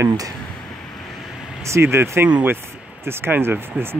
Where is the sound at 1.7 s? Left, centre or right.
Right.